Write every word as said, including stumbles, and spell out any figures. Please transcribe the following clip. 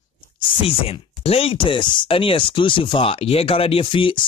season. Latest ɛne exclusive a yɛgara deɛ fi.